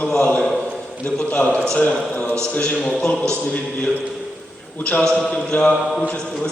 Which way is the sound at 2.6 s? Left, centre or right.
Centre.